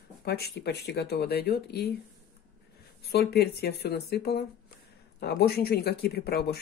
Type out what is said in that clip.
Почти-почти готово дойдет. И соль, перец я все насыпала. А больше ничего, никакие приправы больше.